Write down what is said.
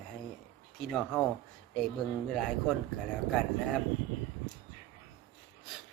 ให้พี่น้องเฮาได้เบิ่งหลายๆคนก็แล้วกันนะครับ